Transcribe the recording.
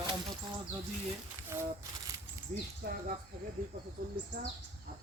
অন্তত যদি 20টা গাছ থাকে, দুই পাশে 40টা। আর।